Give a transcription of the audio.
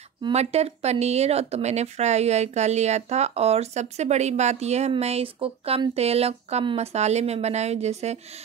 मटर पनीर। और तो मैंने फ्राई वाई कर लिया था। और सबसे बड़ी बात यह है, मैं इसको कम तेल और कम मसाले में बनाई हूँ। जैसे